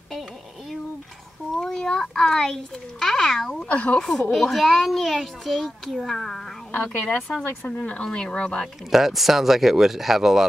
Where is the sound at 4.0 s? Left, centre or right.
Centre.